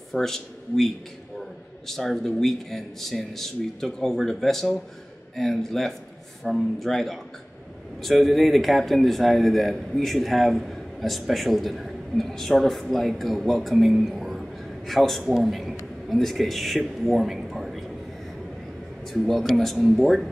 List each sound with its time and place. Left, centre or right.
0.1 s speech: centre
19.0 s speech: centre